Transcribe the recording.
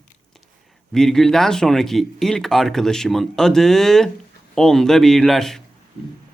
Virgülden sonraki ilk arkadaşımın adı onda birler.